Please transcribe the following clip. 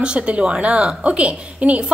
അംശത്തിലുമാണ്. Okay, ഇനി.